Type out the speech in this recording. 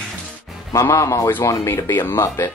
My mom always wanted me to be a Muppet.